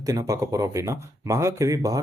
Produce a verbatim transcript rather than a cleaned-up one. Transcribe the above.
என்ன பார்க்க போகிறோம் அப்படின்னா, மகாகவி பாரதி.